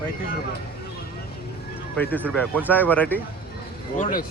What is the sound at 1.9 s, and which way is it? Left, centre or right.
Speech, centre.